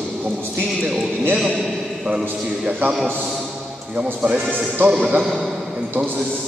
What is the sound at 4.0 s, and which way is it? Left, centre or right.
Speech, right.